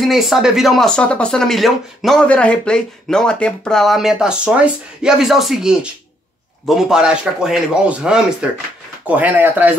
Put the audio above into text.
E nem sabe, a vida é uma só, tá passando a milhão, não haverá replay, não há tempo pra lamentações. E avisar o seguinte, vamos parar de ficar correndo igual uns hamster, correndo aí atrás.